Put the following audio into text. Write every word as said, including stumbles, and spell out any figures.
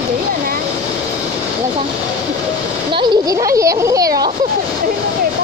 Chỉ rồi nè. Là sao? Nói gì chị nói gì em không nghe rõ.